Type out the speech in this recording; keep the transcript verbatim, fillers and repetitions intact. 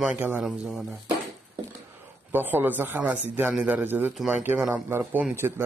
Tumankalarimiz mana. Xudo xohlasa, hammasi идеальный darajada tumanka, mana bular полный chetlar.